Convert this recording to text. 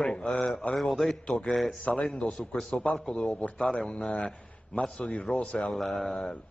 Avevo detto che salendo su questo palco dovevo portare un mazzo di rose al